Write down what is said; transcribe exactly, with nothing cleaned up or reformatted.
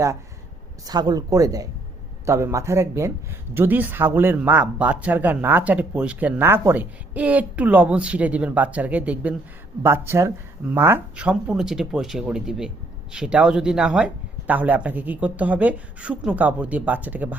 ছাগল করে দেয়। তবে মাথায় রাখবেন, যদি ছাগলের মা বাচ্চার গা না চাটে পরিষ্কার না করে, একটু লবণ ছিটিয়ে দিবেন বাচ্চার গায়ে, দেখবেন বাচ্চার মা সম্পূর্ণ চেটে পরিষ্কার করে দিবে। সেটাও যদি না হয় তাহলে আপনাকে কি করতে হবে, শুকনো কাপড় দিয়ে বাচ্চাটাকে।